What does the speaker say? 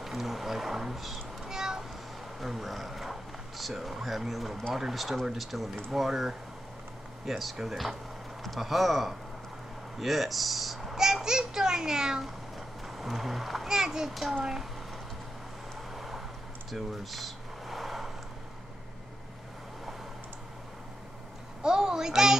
You don't like roofs? No. Alright. So, have me a little water distiller distilling me water. Yes, go there. Haha! Yes! That's this door now. Mm-hmm. Not this door. Doors. Oh, that.